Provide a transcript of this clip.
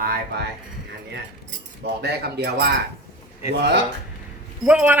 ไปงานเนี้ยบอกได้คำเดียวว่า work ว่า